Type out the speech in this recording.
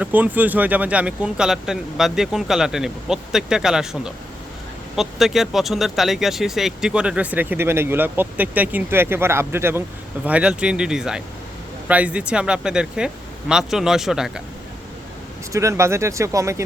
Confuse হয়ে যাবেন যে আমি কোন কালারটা বাদ দিয়ে কোন কালারটা নেব। প্রত্যেকটা কালার সুন্দর, প্রত্যেকের পছন্দের তালিকা শেষে একটি করে ড্রেস রেখে দেবেন। এগুলো প্রত্যেকটাই কিন্তু একেবারে আপডেট এবং viral trendy design. Price দিচ্ছি আমরা আপনাদেরকে মাত্র 900 টাকা। স্টুডেন্ট বাজেটের চেয়ে কমে।